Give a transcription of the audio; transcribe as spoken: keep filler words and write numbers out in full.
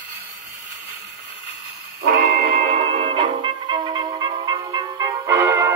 (no speech)